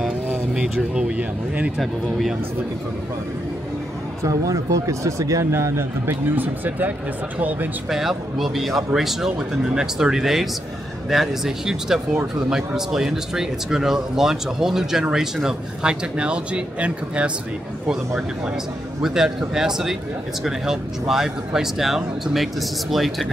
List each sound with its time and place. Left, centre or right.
0.3 s speech: centre
4.2 s speech: right
5.5 s a man's voice: right
6.3 s speech: right
7.9 s speech: centre
19.0 s speech: centre